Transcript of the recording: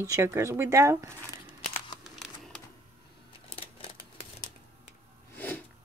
Checkers with that.